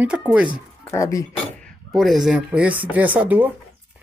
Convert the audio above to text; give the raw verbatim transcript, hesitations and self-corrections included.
Muita coisa. Cabe, por exemplo, esse dressador.